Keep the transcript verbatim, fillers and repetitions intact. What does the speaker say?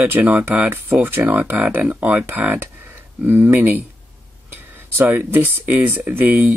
Third gen iPad, fourth gen iPad and iPad mini. So this is the